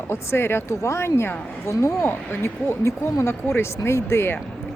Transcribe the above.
Оце рятування, воно нікому на користь не йде.